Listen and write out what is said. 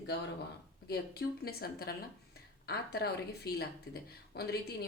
ಗೌರವ, ಹಾಗೆ ಕ್ಯೂಟ್ನೆಸ್ ಅಂತಾರಲ್ಲ, ಆ ಥರ ಅವರಿಗೆ ಫೀಲ್ ಆಗ್ತಿದೆ ಒಂದು ರೀತಿ. ನೀವು.